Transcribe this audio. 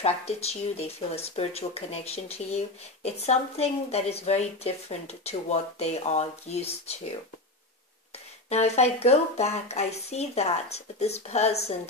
Attracted to you, they feel a spiritual connection to you. It's something that is very different to what they are used to. Now, if I go back, I see that this person